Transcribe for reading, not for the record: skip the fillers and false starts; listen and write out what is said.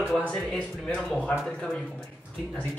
Lo que vas a hacer es primero mojarte el cabello, compadre, ¿sí? Así.